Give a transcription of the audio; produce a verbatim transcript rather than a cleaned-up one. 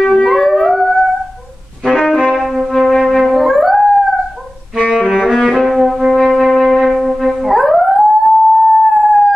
(no speech)